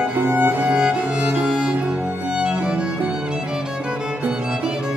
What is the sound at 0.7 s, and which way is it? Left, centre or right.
Music, centre.